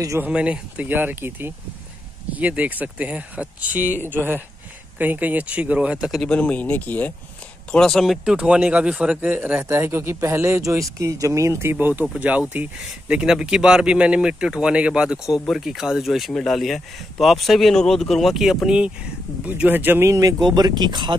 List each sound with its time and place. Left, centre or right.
0.2 s speech: centre
6.2 s speech: centre
7.7 s speech: centre
8.4 s speech: centre; by 11.7 s right
11.7 s speech: right
19.4 s speech: right
20.1 s speech: right